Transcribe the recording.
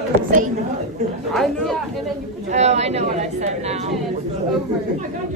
I know. Yeah, and then you put your Oh, I know what I said now. Over.